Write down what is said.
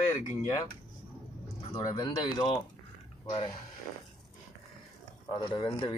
இருக்குங்க. அதோட வெந்த விதம் பாருங்க, அதோட வெந்த.